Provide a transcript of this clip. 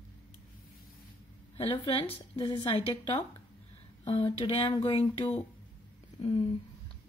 Hello friends, this is SciTech Talk. Today I am going to